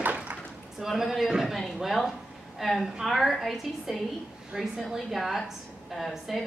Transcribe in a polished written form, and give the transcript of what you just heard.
So what am I going to do with that money? Well, our ATC recently got 7.